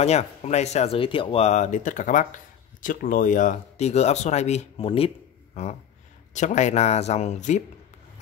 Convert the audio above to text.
Nha, hôm nay sẽ giới thiệu đến tất cả các bác chiếc nồi Tiger áp suất 2B 1 lít. Đó. Chiếc này là dòng VIP.